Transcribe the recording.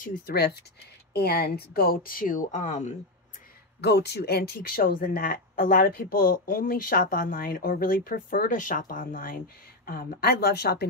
To thrift and go to antique shows and that. A lot of people only shop online or really prefer to shop online. I love shopping.